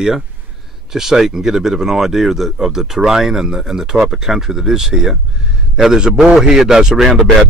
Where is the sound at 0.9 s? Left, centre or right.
Centre.